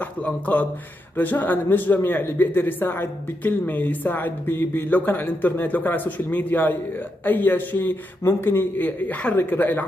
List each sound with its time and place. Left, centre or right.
0.0 s a man's voice: left